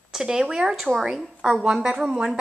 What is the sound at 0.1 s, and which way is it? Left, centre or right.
Speech, centre.